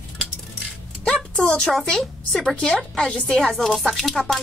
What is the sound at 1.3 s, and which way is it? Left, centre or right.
Speech, centre.